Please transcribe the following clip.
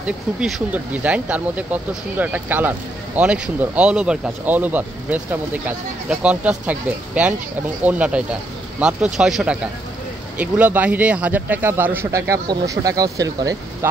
খুবই সুন্দর ডিজাইন, তার মধ্যে কত সুন্দর একটা কালার, অনেক সুন্দর, অল ওভার কাজ, অল ওভার ড্রেসটার মধ্যে কাজ। এটা কন্ট্রাস্ট থাকবে প্যান্ট এবং ওড়নাটা। এটা মাত্র 600 টাকা। এগুলো বাহিরে 1000 টাকা, 1200 টাকা, 1500 টাকাও সেল করে। তো।